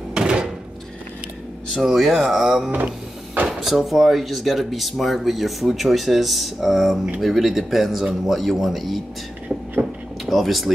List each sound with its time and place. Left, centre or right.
0.1 s door: centre
1.7 s speech: centre
2.1 s speech: centre
10.2 s speech: centre